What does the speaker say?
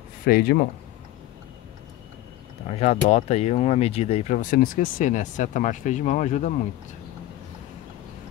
Freio de mão. Então já adota aí uma medida aí para você não esquecer, né? Seta, marcha, freio de mão ajuda muito.